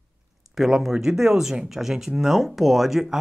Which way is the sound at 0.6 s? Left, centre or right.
Centre.